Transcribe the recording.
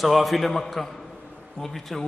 सवाफिल मक्का, वो भी।